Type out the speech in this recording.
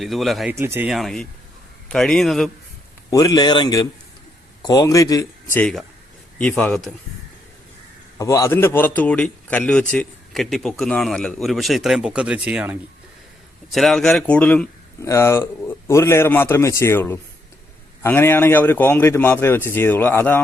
ഇതുപോലെ ഹൈറ്റിൽ ചെയ്യുകയാണെങ്കിൽ കഴിയുന്നതും ഒരു ലെയറെങ്കിലും കോൺക്രീറ്റ് ചെയ്യുക ഈ ഭാഗത്ത്. അപ്പോൾ അതിൻ്റെ പുറത്തുകൂടി കല്ല് വെച്ച് കെട്ടി പൊക്കുന്നതാണ് നല്ലത്. ഒരു പക്ഷേ ഇത്രയും പൊക്കത്തിൽ ചെയ്യുകയാണെങ്കിൽ ചില ആൾക്കാരെ കൂടുതലും ഒരു ലെയർ മാത്രമേ ചെയ്യുള്ളൂ. അങ്ങനെയാണെങ്കിൽ അവർ കോൺക്രീറ്റ് മാത്രമേ വെച്ച് ചെയ്തുള്ളൂ. അതാണ്.